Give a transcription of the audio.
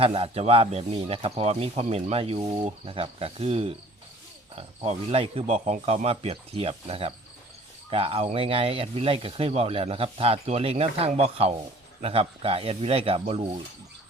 ท่านอาจจะว่าแบบนี้นะครับ เพราะว่ามีคอมเมนต์มาอยู่นะครับก็คือ พ่อวิไลคือบอกของเก่ามาเปรียบเทียบนะครับ ก็เอาง่ายๆแอดวิไลก็เคยบอกแล้วนะครับ ถ้าตัวเลขแนวทางบ่เข้านะครับก็แอดวิไลก็บ่รู้